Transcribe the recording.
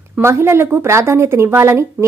మహిళలకు ప్రాధాన్యతనివ్వాలని.